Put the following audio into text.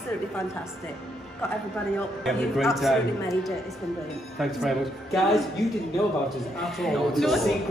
Absolutely fantastic. Got everybody up. You've Having a great time. absolutely made it. It's been brilliant. Thanks very much. Guys, you didn't know about us at all. Not at all.